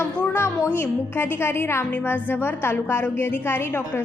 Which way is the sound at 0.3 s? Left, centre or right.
Left.